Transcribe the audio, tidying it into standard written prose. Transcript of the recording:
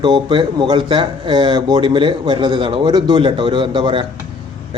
Top മുകളിലത്തെ ബോഡിമേൽ വരുന്നത് ഇതാണ്. ഒരു ഇതുമില്ല കേട്ടോ, ഒരു എന്താ പറയുക.